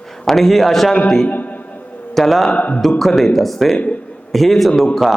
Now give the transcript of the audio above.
आणि ही अशांती त्याला दुःख देत असते. हेच दुःख.